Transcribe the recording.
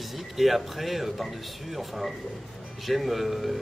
Et après, par-dessus, enfin, j'aime.